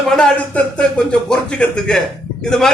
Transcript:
மன அழுத்தத்தை கொஞ்சம் குறைச்சிக்கிறதுக்கு இது மாதிரி.